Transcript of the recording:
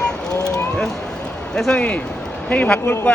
혜성이, 팽이 바꿀 거야?